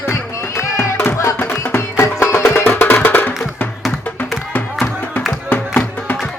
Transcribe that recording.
دیکھیے، بھوآ بھتیجی نچیے۔